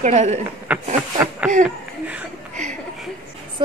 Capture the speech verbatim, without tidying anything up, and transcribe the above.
கூடாது.